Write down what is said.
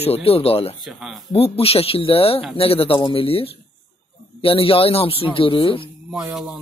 4 ailə. Hə. Bu şəkildə nə qədər davam eləyir? Yəni yayın hamısını görür. Mayalanır.